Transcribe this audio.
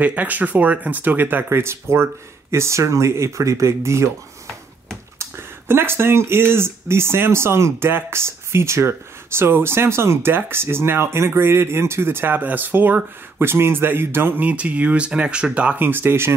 Pay extra for it and still get that great support is certainly a pretty big deal. The next thing is the Samsung DeX feature. So Samsung DeX is now integrated into the Tab S4, which means that you don't need to use an extra docking station.